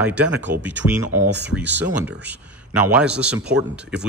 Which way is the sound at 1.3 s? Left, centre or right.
Right.